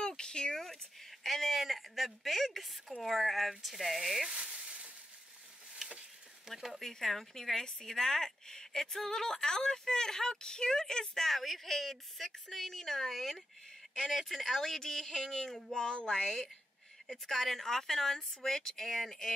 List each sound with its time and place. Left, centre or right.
0.0 s a sound: left
1.2 s speech: centre
4.3 s frying: right
5.8 s a sound: centre
6.5 s speech: centre
6.8 s a woman's voice: centre
11.1 s speech: centre
13.1 s speech: centre
13.9 s speech: centre
15.7 s a woman's voice: left
17.1 s speech: centre